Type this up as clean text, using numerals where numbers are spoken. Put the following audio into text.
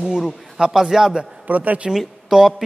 Rapaziada, Protect Me top.